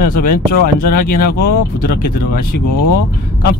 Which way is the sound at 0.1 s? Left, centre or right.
Left.